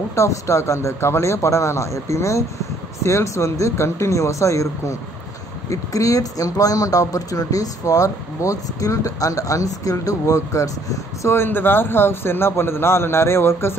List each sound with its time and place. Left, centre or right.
0.1 s speech: left
11.3 s a man's voice: left